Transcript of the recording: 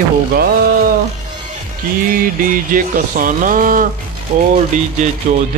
होगा कि डीजे कसाना और डीजे चौधरी।